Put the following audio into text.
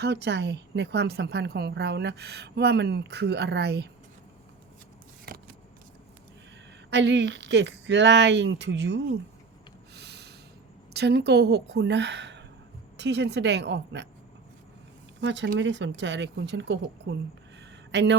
เข้าใจในความสัมพันธ์ของเรานะ ว่ามันคืออะไร I regret lying to you. ฉันโกหกคุณนะ ที่ฉันแสดงออกนะ่ะ ว่าฉันไม่ได้สนใจอะไรคุณ ฉันโกหกคุณ I know.